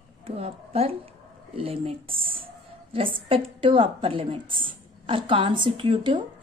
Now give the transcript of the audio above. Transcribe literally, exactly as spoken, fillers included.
To upper limits, respective upper limits or consecutive.